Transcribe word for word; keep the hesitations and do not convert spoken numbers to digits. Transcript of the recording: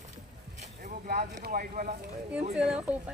वो ग्लास है तो व्हाइट वाला। Yun sila ko.